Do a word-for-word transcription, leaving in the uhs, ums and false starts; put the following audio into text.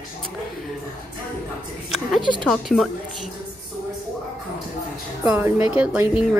I just talk too much. God, make it lightning.